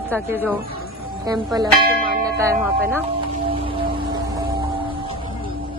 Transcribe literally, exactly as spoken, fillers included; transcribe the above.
के जो टेम्पल है, जो मान्यता है वहाँ पे ना।